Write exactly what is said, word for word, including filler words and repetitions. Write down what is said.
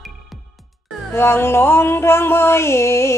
Thương nông thương mới.